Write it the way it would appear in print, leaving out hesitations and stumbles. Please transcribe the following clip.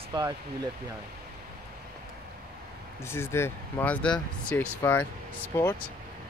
5 we left behind. This is the Mazda CX-5 Sport.